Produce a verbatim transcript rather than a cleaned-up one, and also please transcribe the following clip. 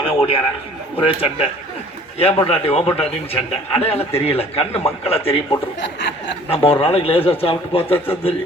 அவன் ஓடியாரான். ஒரே சண்டை, ஏன் பொண்டாட்டி ஓ பொண்டாட்டின்னு சண்டை. அடையாளம் தெரியல, கண்ணு மக்களை தெரியும் போட்டுரும். நம்ம ஒரு நாளைக்கு லேசாக சாப்பிட்டு பார்த்தா தான் தெரியும்.